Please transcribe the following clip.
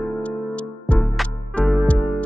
(no speech)